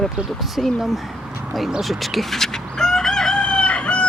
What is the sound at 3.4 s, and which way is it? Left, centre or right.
Crowing, left.